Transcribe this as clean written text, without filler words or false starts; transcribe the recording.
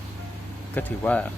ก็ถือว่า